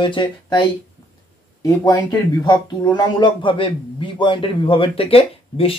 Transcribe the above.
রয়েছে, তাই এ পয়েন্টের বিভব তুলনামূলকভাবে বি পয়েন্টের বিভবের থেকে বেশি।